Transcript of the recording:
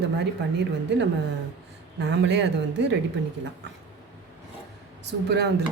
இந்த மாதிரி பன்னீர் வந்து நாமளே அதை வந்து ரெடி பண்ணிக்கலாம். சூப்பராக வந்துருக்கு.